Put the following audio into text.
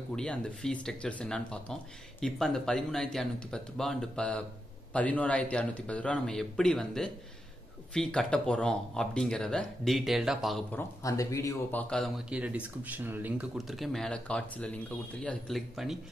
கூடிய அந்த ஃபீ ஸ்ட்ரக்சர்ஸ் என்னன்னு பார்த்தோம். இப்போ அந்த 13,610 ரூபா அண்டு 11,610 ரூபா நம்ம எப்படி வந்து ஃபீ கட்ட போகிறோம் அப்படிங்கிறத டீட்டெயில்டாக பார்க்க போகிறோம். அந்த வீடியோவை பார்க்காதவங்க கீழே டிஸ்கிரிப்ஷனில் லிங்க் கொடுத்துருக்கேன், மேலே கார்ட்ஸில் லிங்க் கொடுத்துருக்கேன், அதை கிளிக் பண்ணி.